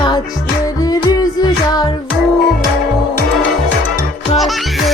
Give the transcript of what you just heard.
Saçları rüzgar vu vu vu. Kaşları.